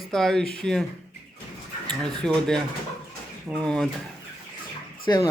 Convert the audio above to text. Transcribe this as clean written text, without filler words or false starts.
Ставище. Ось сюди. От. Це у